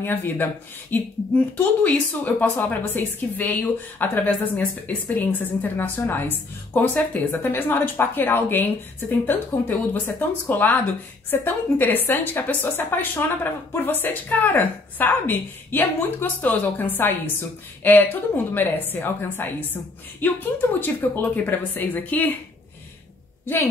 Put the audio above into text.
Minha vida. E tudo isso eu posso falar pra vocês que veio através das minhas experiências internacionais. Com certeza. Até mesmo na hora de paquerar alguém, você tem tanto conteúdo, você é tão descolado, você é tão interessante que a pessoa se apaixona por você de cara, sabe? E é muito gostoso alcançar isso. Todo mundo merece alcançar isso. E o quinto motivo que eu coloquei pra vocês aqui, gente,